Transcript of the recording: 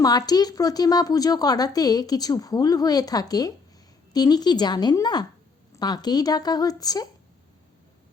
মাটির প্রতিমা পুজো করাতে কিছু ভুল হয়ে থাকে, তিনি কি জানেন না তাঁকেই ডাকা হচ্ছে?